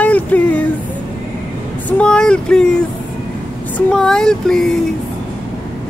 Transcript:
Smile please. Smile please. Smile please.